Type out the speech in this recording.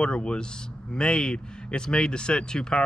Was made, it's made to set two power.